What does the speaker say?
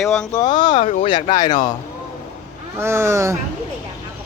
วางตัวพี่โออยากได้เนาะ เออ นี่เลยอยากเอากระ